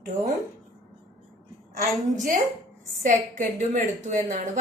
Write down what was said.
5 സെക്കൻഡും എടുത്തു എന്നാണ്.